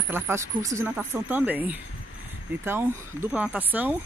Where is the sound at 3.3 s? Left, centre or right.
Centre.